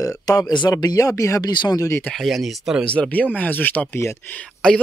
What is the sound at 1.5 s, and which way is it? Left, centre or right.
Speech, left.